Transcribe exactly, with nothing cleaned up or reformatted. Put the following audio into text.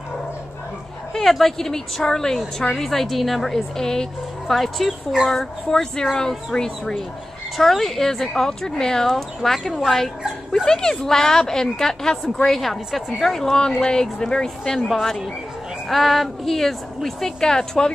Hey, I'd like you to meet Charlie. Charlie's I D number is A five two four four zero three three. Charlie is an altered male, black and white. We think he's lab and got has some greyhound. He's got some very long legs and a very thin body. Um, he is, we think, uh, twelve.